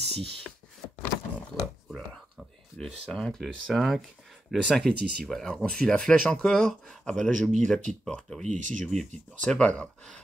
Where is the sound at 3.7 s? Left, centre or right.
Centre.